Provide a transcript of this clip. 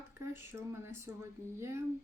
Що в мене сьогодні є?